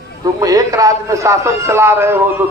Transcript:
तुम एक राज्य में शासन चला रहे हो तो।